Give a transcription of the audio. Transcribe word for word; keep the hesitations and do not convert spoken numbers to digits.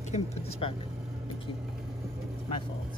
Kim, put this back. Thank you. It's my fault.